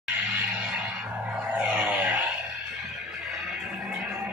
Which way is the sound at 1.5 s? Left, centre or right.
Centre.